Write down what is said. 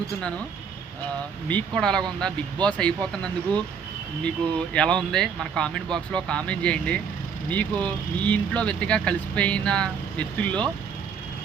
అడుగుతున్నాను, మీకు కూడా అలాగ ఉందా? బిగ్ బాస్ అయిపోతున్నందుకు మీకు ఎలా ఉంది? మన కామెంట్ బాక్స్లో కామెంట్ చేయండి. మీకు మీ ఇంట్లో వ్యక్తిగా కలిసిపోయిన వ్యక్తుల్లో.